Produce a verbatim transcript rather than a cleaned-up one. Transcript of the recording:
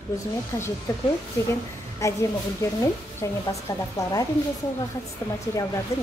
Өзіме қажетті көптеген әдемі гүлдермен және басқа да флорариум жасауға қатысты материалдарды.